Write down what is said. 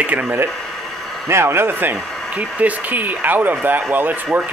In a minute. Now, another thing, keep this key out of that while it's working.